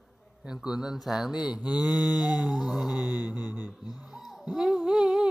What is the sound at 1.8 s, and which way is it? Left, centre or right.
Mantra, centre.